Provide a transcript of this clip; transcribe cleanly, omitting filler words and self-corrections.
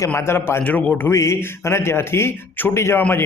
કે માત્ર પાંજરું ગોઠવી અને ત્યાંથી છૂટી જવામાં જ.